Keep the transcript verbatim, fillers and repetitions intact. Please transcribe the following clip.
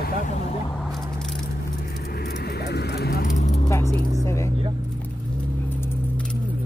Está, sí, se ve. Mira.